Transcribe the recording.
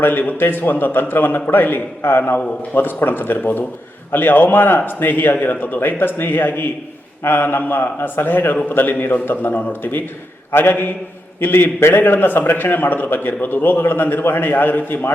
ಇಲ್ಲಿ ಉತ್ತೇಜಿಸುವಂಥ ತಂತ್ರವನ್ನು ಕೂಡ ಇಲ್ಲಿ ನಾವು ಒದಗಿಸ್ಕೊಡೋಂಥದ್ದಿರ್ಬೋದು. ಅಲ್ಲಿ ಹವಾಮಾನ ಸ್ನೇಹಿಯಾಗಿರೋಂಥದ್ದು, ರೈತ ಸ್ನೇಹಿಯಾಗಿ ನಮ್ಮ ಸಲಹೆಗಳ ರೂಪದಲ್ಲಿ ನೀಡುವಂಥದ್ದನ್ನ ನಾವು ನೋಡ್ತೀವಿ. ಹಾಗಾಗಿ ಇಲ್ಲಿ ಬೆಳೆಗಳನ್ನು ಸಂರಕ್ಷಣೆ ಮಾಡೋದ್ರ ಬಗ್ಗೆ ಇರ್ಬೋದು, ರೋಗಗಳನ್ನು ನಿರ್ವಹಣೆ ಯಾವ ರೀತಿ.